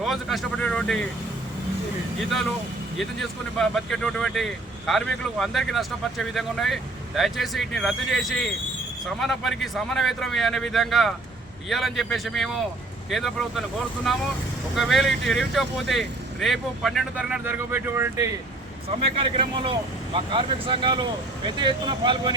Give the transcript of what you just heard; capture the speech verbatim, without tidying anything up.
రోజు కష్టపడేటువంటి జీతాలు, జీతం చేసుకుని బ- బతికేటటువంటి కార్మికులు అందరికీ నష్టపరిచే విధంగా ఉన్నాయి. దయచేసి వీటిని రద్దు చేసి సమాన పనికి సమాన వేతనం అనే విధంగా ఇవ్వాలని చెప్పేసి మేము కేంద్ర ప్రభుత్వాన్ని కోరుతున్నాము. ఒకవేళ ఇటు విరమించకపోతే రేపు పన్నెండు తారీఖున జరగబోయేటువంటి సమ్మె కార్యక్రమంలో మా కార్మిక సంఘాలు పెద్ద ఎత్తున పాల్గొని.